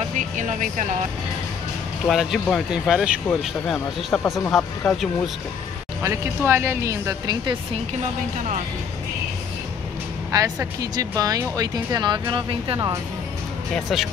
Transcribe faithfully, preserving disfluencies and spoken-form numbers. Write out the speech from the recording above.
nove e noventa e nove. Toalha de banho, tem várias cores, tá vendo? A gente tá passando rápido por causa de música. Olha que toalha linda, trinta e cinco e noventa e nove. Essa aqui de banho, oitenta e nove e noventa e nove. Essas